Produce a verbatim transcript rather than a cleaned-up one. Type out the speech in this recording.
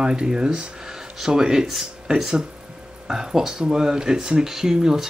Ideas. So it's, it's a, what's the word? It's an accumulative.